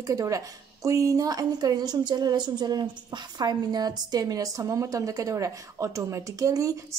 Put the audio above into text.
ꯀꯩꯗꯧꯔꯦ? ꯀꯨꯏꯅ ꯑꯩꯅ ꯀꯔꯦꯟꯁꯦ ꯁꯨꯝ ꯆꯦꯜꯍꯜꯂꯦ, ꯁꯨꯝ ꯆꯦꯜꯍꯜꯂꯦ, 5 minutes, 10 minutes ꯊꯝꯕ ꯃꯇꯝꯗ ꯀꯩꯗꯧꯔꯦ? ꯑꯣꯇꯣꯃꯦꯇꯤꯀꯦꯂꯤ।